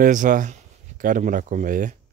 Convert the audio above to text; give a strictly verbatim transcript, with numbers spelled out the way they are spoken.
Neza kandi murakomeye.